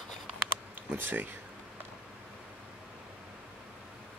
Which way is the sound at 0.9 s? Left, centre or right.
Right.